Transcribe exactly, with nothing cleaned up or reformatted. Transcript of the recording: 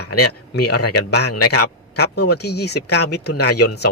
เนี่ยมีอะไรกันบ้างนะครับครับเมื่อวันที่ ยี่สิบเก้า มิถุนายน